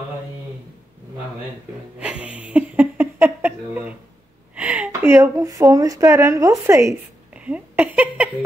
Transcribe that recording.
Lá em Marlene, que E eu com fome esperando vocês.